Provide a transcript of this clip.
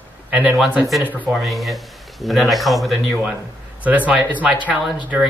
And then once I finish performing it, and then I come up with a new one. So it's my challenge during.